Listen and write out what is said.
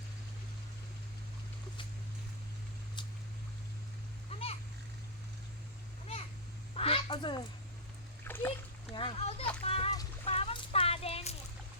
เอาแม่ เอาแม่ เอาเลย ยัง เอาเด้อปลาปลามันตาแดงเนี่ย